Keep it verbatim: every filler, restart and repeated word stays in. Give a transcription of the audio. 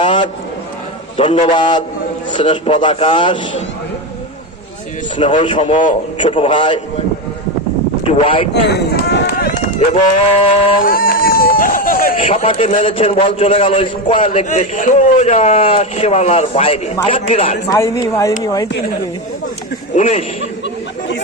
ধন্যবাদ স্নেহপদ আকাশ, স্নেহ সম ছোট ভাই, হোয়াইট এবং সপাটে মেরেছেন, বল চলে গেল স্কোয়ার লেগ দিয়ে সোজা সীমানার বাইরে। চারটি রান। মারিনি মারিনি হয়নি। উনিশ।